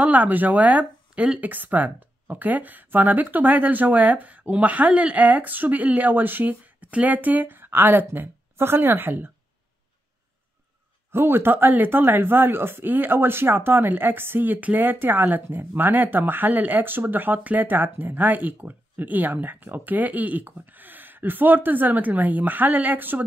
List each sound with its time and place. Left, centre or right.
0.0 s speech: right
11.1 s speech: right